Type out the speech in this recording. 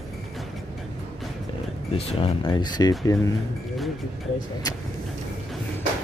This one ay sipin.